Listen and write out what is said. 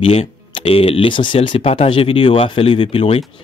Byen, e lesansyèl se pataje videyo a, fè l rive pi lwen.